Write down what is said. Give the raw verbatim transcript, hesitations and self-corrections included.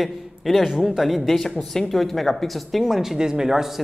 Ele ajunta ali, deixa com cento e oito megapixels, tem uma nitidez melhor se você